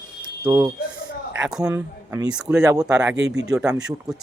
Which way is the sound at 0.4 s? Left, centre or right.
Centre.